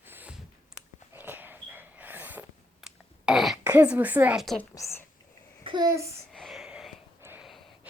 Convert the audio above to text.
Kız mısın erkek misin? Kız.